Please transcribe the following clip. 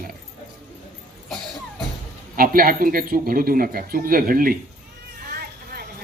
आपल्या हातून काही चूक घडू देऊ नका. चूक जर घडली.